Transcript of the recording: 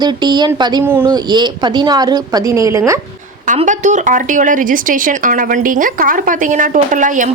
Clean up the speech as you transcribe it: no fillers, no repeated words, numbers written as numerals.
TN 13 A 1617ங்க. Ambattur ஆர்டிஓவில் registration ஆன வண்டிங்க. Car பார்த்தீங்கன்னா டோட்டலாக.